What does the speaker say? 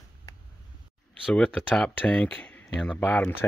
So with the top tank and the bottom tank.